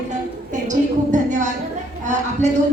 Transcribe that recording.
त्यांचेही खूप धन्यवाद. आपले दोन.